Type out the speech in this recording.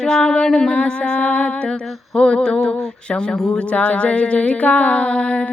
श्रावण मासात होतो शंभूचा जय जयकार.